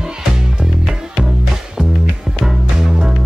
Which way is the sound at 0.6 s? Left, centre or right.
Centre.